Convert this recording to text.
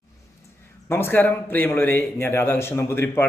നമസ്കാരം പ്രിയമുള്ളവരെ, ഞാൻ രാധാകൃഷ്ണൻ നമ്പൂതിരിപ്പാട്.